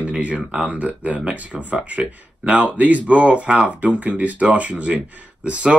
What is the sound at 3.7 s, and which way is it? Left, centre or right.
Speech, right.